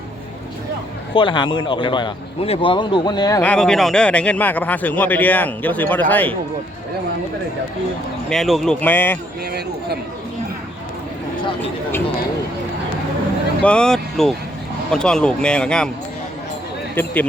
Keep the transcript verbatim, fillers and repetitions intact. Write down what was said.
โคตรละหาหมื่นออกเรียบร้อยแล้ว มึงนี่พอบังดูมันแน่ มาเบิ่งพี่น้องเด้อได้เงินมากกับหาซื้องัวไปเลี้ยงอย่าไปซื้อมอเตอร์ไซค์ ยังมามันจะได้แถวที่ แม่ลูกลูกแม่ แม่แม่ลูกซ้ำ เบิดลูกคนซ่อนลูกแม่ก็งาม เต็มเต็ม